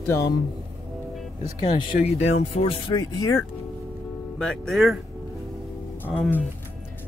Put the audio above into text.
Just kind of show you down 4th Street here, back there.